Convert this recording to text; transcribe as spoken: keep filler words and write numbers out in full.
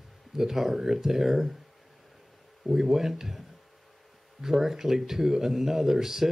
The target there. We went directly to another city.